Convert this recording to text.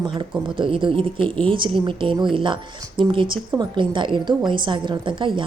ಮಾಡ್ಕೊಬೋದು. ಇದಕ್ಕೆ age limit ಏನೂ ಇಲ್ಲ. ನಿಮಗೆ ಚಿಕ್ಕ ಮಕ್ಕಳಿಂದ ಹಿಡಿದು ವಯಸ್ಸಾಗಿರೋ ತನಕ.